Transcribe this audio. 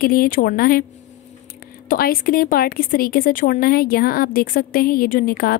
के लिए छोड़ना है। तो आइज़ के लिए पार्ट किस तरीके से छोड़ना है, यहाँ आप देख सकते हैं ये जो निकाब।